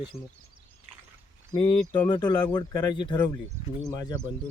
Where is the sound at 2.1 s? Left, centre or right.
Centre.